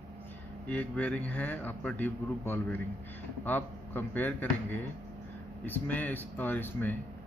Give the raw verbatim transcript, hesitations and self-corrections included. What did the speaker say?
ये एक बेयरिंग है आपका deep groove ball bearing. आप कंपेयर करेंगे इसमें इस और इसमें।